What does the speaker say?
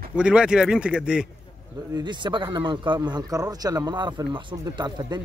ودلوقتي بقى بينتج قد إيه؟ لسه بقى إحنا ما هنقررش لما نعرف المحصول ده بتاع الفدان.